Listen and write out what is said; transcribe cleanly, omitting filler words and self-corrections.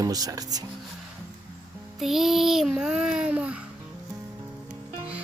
Серці? Ти, мама.